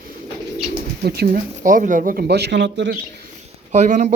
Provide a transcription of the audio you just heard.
Bakayım ya. Abiler bakın baş kanatları hayvanın.